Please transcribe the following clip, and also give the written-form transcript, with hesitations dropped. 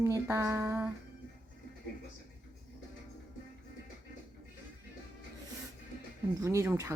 입니다. 눈이 좀 작.